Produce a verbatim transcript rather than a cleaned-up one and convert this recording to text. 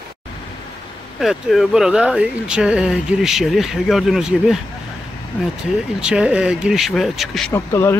Evet, burada ilçe giriş yeri gördüğünüz gibi. Evet, ilçe giriş ve çıkış noktaları.